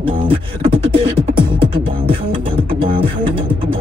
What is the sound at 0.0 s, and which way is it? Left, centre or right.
Beatboxing, centre.